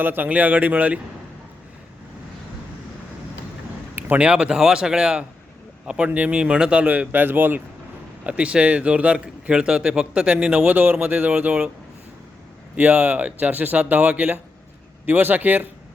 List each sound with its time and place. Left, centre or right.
0.0 s speech: right
4.2 s a man's voice: centre; by 7.6 s right
8.2 s a man's voice: right
10.7 s speech: right
11.3 s a man's voice: right
12.7 s speech: right
15.0 s speech: right